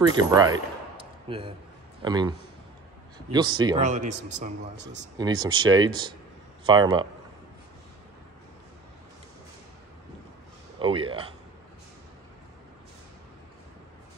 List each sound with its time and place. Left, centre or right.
0.0 s a man's voice: centre
10.8 s a man's voice: centre